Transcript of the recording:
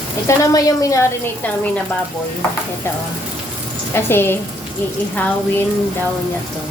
Ito naman yung minarinate namin na baboy. Ito oh. Kasi iihawin daw niya to.